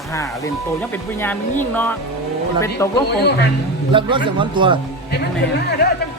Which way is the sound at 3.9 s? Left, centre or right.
Centre.